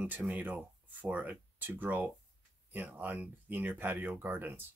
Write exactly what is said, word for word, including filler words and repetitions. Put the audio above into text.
Tomato for a, to grow in, on in your patio gardens.